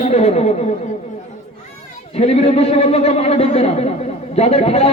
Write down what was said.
দেবো না। ছেলেমেয়ের উদ্দেশ্যে বলবো, কেউ মাঠে ঢুকবে না। যাদের খেলা।